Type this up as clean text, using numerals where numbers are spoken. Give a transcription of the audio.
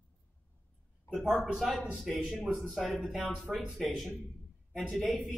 The park beside this station was the site of the town's freight station, and today